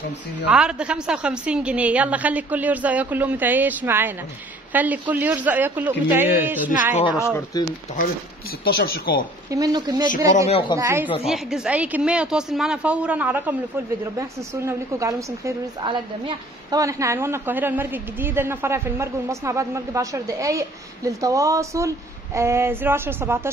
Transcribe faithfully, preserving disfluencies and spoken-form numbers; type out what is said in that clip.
عرض خمسة وخمسين جنيه. يلا خلي الكل يرزق وياكل لقمة عيش معانا، خلي الكل يرزق وياكل لقمة عيش معانا. شكاره شكارتين، حوالي ستاشر شكاره، في منه كمية كبيرة جدا. اللي عايز يحجز اي كمية يتواصل معانا فورا على الرقم اللي فوق الفيديو. ربنا يحسن سورنا وليكم ويجعله موسم خير ورزق على الجميع. طبعا إحنا عنواننا القاهرة المرج الجديدة، لنا فرع في المرج والمصنع بعد المرج ب عشر دقائق. للتواصل آه صفر عشرة سبعتاشر.